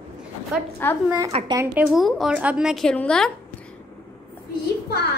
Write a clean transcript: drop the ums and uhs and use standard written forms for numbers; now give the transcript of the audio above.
But अब मैं attentive हूँ और अब मैं खेलूँगा।